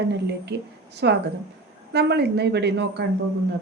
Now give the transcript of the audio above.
ചാനലിലേക്ക് സ്വാഗതം. നമ്മൾ ഇന്ന് ഇവിടെ നോക്കാൻ പോകുന്നത്.